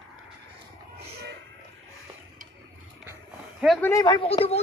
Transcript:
फेंक भी नहीं भाई, बहुत।